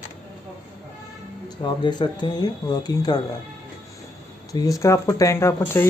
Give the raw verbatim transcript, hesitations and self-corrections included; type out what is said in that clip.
तो आप देख सकते हैं ये वर्किंग कर रहा है। तो इसका आपको टैंक आपको चाहिए।